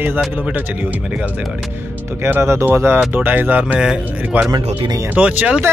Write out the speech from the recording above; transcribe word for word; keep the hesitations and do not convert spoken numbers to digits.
हज़ार किलोमीटर चली होगी मेरे ख्याल से गाड़ी। तो कह रहा था दो हज़ार दो ढाई हज़ार में रिक्वायरमेंट होती नहीं है। तो चलते।